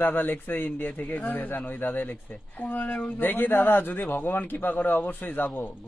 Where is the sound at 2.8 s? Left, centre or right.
Left.